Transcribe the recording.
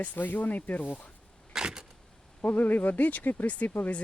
Слойоний пирог. Полили водичкою, присипали.